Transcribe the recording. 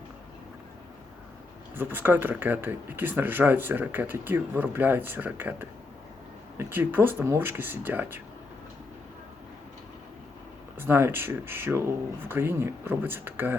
запускають ракети, які снаряжають ці ракети, які виробляють ці ракети, які просто мовчки сидять, знаючи, що в Україні робиться таке.